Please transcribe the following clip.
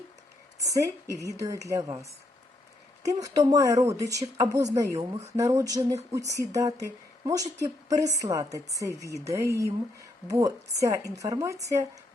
Це відео для вас. Тим, хто має родичів або знайомих, народжених у ці дати, можете переслати це відео їм, бо ця інформація.